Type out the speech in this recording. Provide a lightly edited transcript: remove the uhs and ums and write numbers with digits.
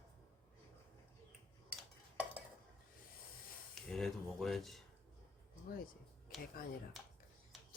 게도 먹어야지. 먹어야지. 게가 아니라.